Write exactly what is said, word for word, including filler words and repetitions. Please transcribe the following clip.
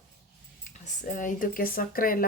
ಇದಕ್ಕೆ ಸಕ್ಕರೆ ಎಲ್ಲ.